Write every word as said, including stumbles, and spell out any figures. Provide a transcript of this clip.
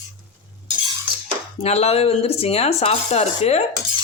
நல்லாவே வெந்துருச்சுங்க, சாஃப்டாக இருக்குது.